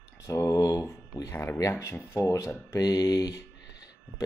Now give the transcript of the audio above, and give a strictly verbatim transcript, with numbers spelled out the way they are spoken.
So we had a reaction force at B.